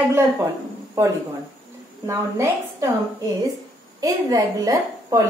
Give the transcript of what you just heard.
Regular polygon. Now next term is irregular polygon.